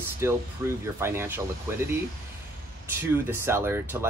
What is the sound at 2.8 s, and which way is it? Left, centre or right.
Speech, centre.